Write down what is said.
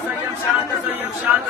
संयम शांत संयम शांत.